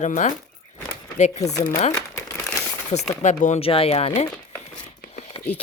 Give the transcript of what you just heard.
Ve kızıma, fıstık ve boncuğa yani.